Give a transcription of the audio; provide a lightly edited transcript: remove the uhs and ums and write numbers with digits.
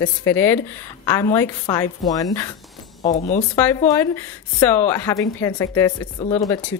This fitted. I'm like 5'1", almost 5'1", so having pants like this, it's a little bit too